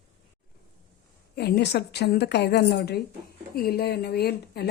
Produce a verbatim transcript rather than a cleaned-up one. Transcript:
ಎಣ್ಣೆ ಸ್ವಲ್ಪ ಚಂದ ಕಾಯ್ದ ನೋಡ್ರಿ. ಈಗೆಲ್ಲ ನಾವೇನು ಎಲ್ಲ.